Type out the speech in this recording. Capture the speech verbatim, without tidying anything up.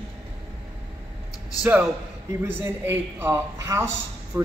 So he was in a uh, house for